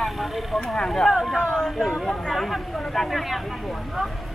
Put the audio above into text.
Có một hàng rồi.